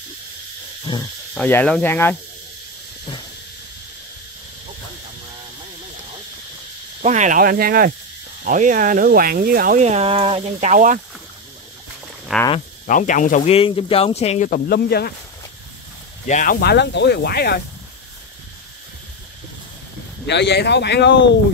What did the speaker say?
Rồi về luôn Sang ơi. Có hai loại anh Sang ơi. Ổi nữ hoàng với ổi dân châu á. À, còn ông trồng sầu riêng chôm chôm ông xen vô tùm lum chứ á. Giờ ông bà lớn tuổi thì quải rồi. Giờ về thôi bạn ơi.